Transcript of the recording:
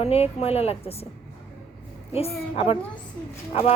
অনেক ময়লা লাগতেছে। ইস, আবার আবার।